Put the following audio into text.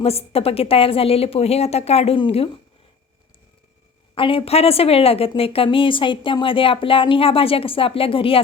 मस्तपैकी तयार झालेले पोहे आता काढून घेऊ. आणि फार असं वेळ लागत नाही, कमी साहित्यामध्ये आपल्या. आणि ह्या भाज्या कसं आपल्या घरी.